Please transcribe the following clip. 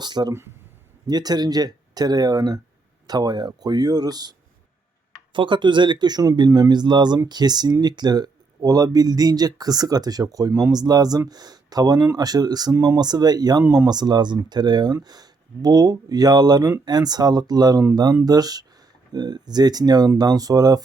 Dostlarım, yeterince tereyağını tavaya koyuyoruz. Fakat özellikle şunu bilmemiz lazım. Kesinlikle olabildiğince kısık ateşe koymamız lazım. Tavanın aşırı ısınmaması ve yanmaması lazım tereyağın. Bu yağların en sağlıklılarındandır. Zeytinyağından sonra.